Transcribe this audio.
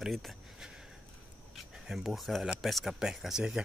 Ahorita en busca de la pesca, pesca. Así que.